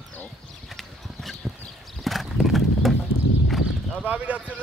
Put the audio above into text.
Da war wieder zu